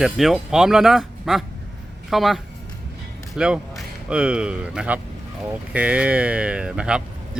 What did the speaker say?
7 นิ้วพร้อมแล้วนะ มา เข้ามา เร็ว เออ นะครับ โอเค นะครับ